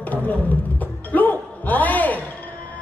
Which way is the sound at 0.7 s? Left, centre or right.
Left.